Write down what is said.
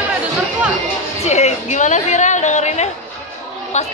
Cie, gimana sih Rel dengerinnya? Pas.